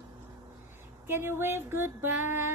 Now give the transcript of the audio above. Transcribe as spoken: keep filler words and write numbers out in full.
Can you wave goodbye?